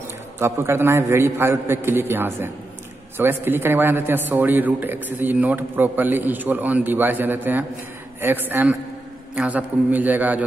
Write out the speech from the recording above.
तो आपको कर देना है वेरीफाई रूट पे क्लिक यहाँ से। So guys click करने के बाद यहाँ देखते हैं sorry root access is not properly install on device, यहाँ देखते हैं XM यहाँ से आपको मिल जाएगा जो।